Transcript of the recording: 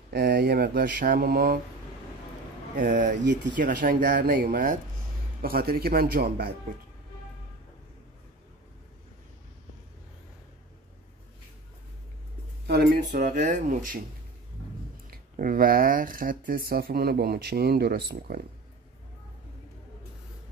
یه مقدار شمع ما یه تیکه قشنگ در نیومد به خاطری که من جام بد بود. حالا می‌ریم سراغ موچین و خط صافمون رو با موچین درست می‌کنیم.